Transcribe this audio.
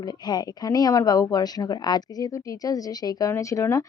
হ্যাঁ, এখানেই আমার বাবু পড়াশোনা করে। আজকে যেহেতু টিচার্স ডে, সেই কারণে ছিল না।